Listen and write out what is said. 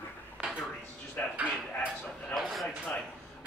30s, just that wind adds something. Now, overnight tonight,